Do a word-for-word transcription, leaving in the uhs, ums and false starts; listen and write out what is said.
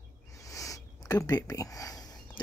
Good baby.